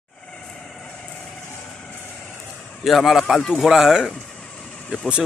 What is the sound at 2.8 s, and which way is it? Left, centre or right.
Speech, centre.